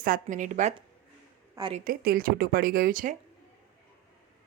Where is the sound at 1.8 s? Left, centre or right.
Right.